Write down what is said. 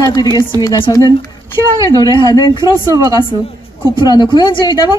드리겠습니다. 저는 희망을 노래하는 크로스오버 가수 고프라노 고현주입니다.